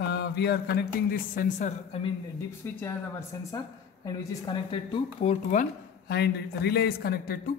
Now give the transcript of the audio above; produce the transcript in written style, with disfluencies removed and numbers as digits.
We are connecting this sensor, I mean dip switch as our sensor, and which is connected to port 1, and relay is connected to